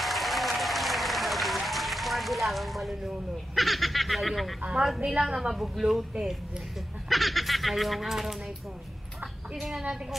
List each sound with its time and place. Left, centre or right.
0.0 s applause: centre
3.5 s speech: centre
4.6 s speech: right
5.3 s a woman's voice: centre
7.1 s speech: centre
9.6 s speech: centre